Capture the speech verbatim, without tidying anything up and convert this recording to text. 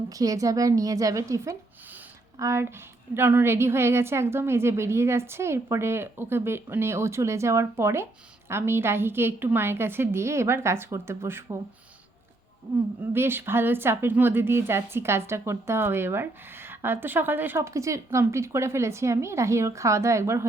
খেয়ে যাবে আর নিয়ে যাবে টিফিন। আর রণ রেডি হয়ে গেছে একদম, এই যে বেরিয়ে যাচ্ছে। এরপরে ওকে মানে ও চলে যাওয়ার পরে আমি রাহিকে একটু মায়ের কাছে দিয়ে এবার কাজ করতে বসবো। বেশ ভালো চাপের মধ্যে দিয়ে যাচ্ছি, কাজটা করতে হবে এবার। তো সকালে সব কিছু কমপ্লিট করে ফেলেছি আমি। রাহির ওর খাওয়া দাওয়া একবার।